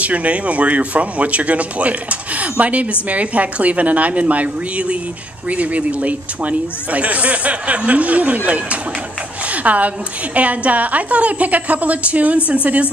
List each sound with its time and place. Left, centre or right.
0.0 s speech: right